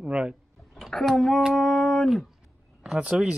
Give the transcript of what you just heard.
Right. Come on! Not so easy.